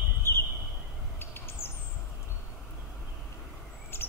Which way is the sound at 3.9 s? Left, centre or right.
Left.